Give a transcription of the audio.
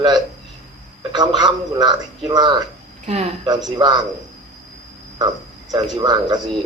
ละค่ำๆ พุ้นละ คิดว่า ค่ะ อาจารย์สิว่าง ครับ อาจารย์สิว่างก็สิ